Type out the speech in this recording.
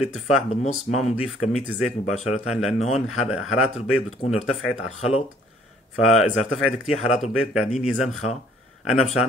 التفاح بالنص، ما بنضيف كمية الزيت مباشرة لأنه هون حرارة البيض بتكون ارتفعت على الخلط، فإذا ارتفعت كتير حرارة البيض بيعطيني زنخة. أنا مشان.